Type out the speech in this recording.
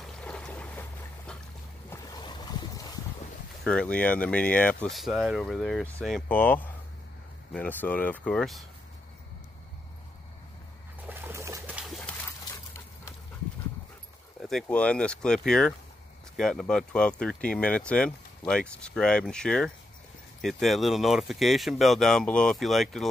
Currently on the Minneapolis side over there is St. Paul, Minnesota, of course. I think we'll end this clip here. It's gotten about 12-13 minutes in. Like, subscribe, and share. Hit that little notification bell down below if you liked it.